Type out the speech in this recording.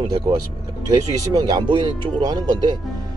될 것 같습니다. 될 수 있으면 안 보이는 쪽으로 하는 건데.